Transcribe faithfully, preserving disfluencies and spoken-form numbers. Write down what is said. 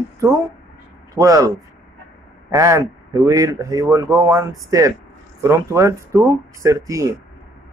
To twelve, and he will he will go one step from twelve to thirteen.